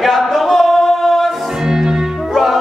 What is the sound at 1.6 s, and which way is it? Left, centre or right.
Music, centre.